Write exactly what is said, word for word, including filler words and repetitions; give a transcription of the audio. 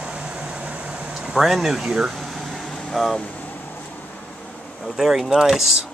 Brand new heater. Um, a very nice.